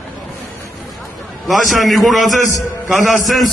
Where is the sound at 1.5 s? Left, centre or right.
Centre.